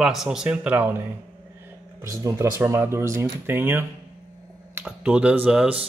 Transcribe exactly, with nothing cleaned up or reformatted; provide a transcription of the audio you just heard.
Derivação central, né? Eu preciso de um transformadorzinho que tenha todas as